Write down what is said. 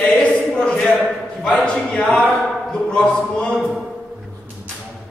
É esse projeto que vai te guiar no próximo ano.